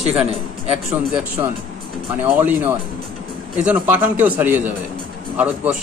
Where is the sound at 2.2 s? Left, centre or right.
Centre.